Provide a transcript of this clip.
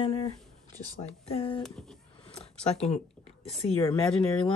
Just like that. So I can see your imaginary line.